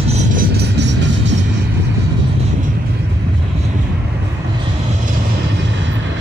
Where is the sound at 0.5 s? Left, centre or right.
Right.